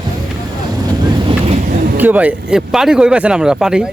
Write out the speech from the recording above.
কি ভাই, এ পাটি কই পাইছেন আমরা পাটি?